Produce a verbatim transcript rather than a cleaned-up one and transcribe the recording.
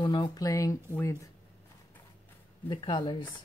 Now playing with the colors.